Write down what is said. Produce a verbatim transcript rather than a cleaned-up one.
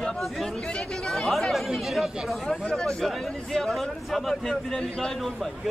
Görevinizi yapın ama tedbire müdahil olmayın.